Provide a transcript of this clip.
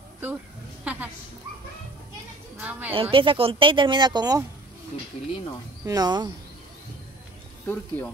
Tur. No me Empieza con T y termina con O. Turquilino. No. Turquio.